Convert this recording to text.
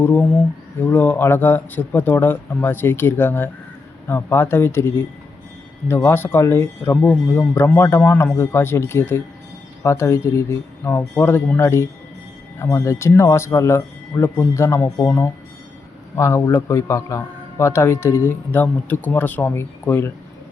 உருவமும் எவ்வளோ அழகாக சிற்பத்தோடு நம்ம செதுக்கியிருக்காங்க. நம்ம பார்த்தாவே தெரியுது. இந்த வாசக்கால் ரொம்ப மிகவும் பிரம்மாண்டமாக நமக்கு காட்சி அளிக்கிறது. பார்த்தாவே தெரியுது. நம்ம போகிறதுக்கு முன்னாடி நம்ம அந்த சின்ன வாசக்காலில் உள்ளே பூந்து தான் நம்ம போகணும். வாங்க உள்ளே போய் பார்க்கலாம். பார்த்தாவே தெரியுது, இதான் முத்துக்குமார சுவாமி கோயில்.